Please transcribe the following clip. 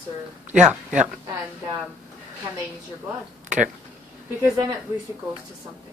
Or Yeah. And can they use your blood? Okay. Because then at least it goes to something.